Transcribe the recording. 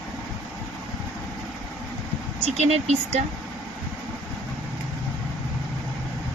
চিকেনের পিসটা।